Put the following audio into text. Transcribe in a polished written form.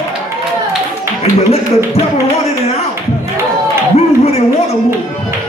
And you let the devil run in and out. Move when he want to move.